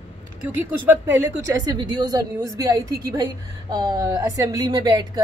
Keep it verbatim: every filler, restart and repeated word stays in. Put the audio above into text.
क्योंकि कुछ वक्त पहले कुछ ऐसे वीडियोस और न्यूज़ भी आई थी कि भाई असेंबली में बैठकर।